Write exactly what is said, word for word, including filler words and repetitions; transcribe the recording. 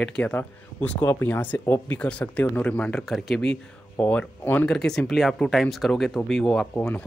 किया था उसको आप यहाँ से ऑफ भी कर सकते हो नो रिमाइंडर करके भी, और ऑन करके सिंपली आप टू टाइम्स करोगे तो भी वो आपको ऑन।